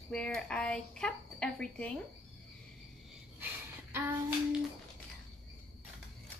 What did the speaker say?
Where I kept everything. And